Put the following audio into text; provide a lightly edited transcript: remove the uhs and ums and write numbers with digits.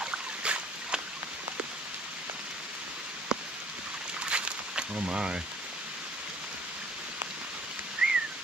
Oh my.